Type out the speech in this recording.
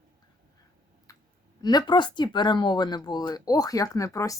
Непрості перемовини були. Ох, як непрості.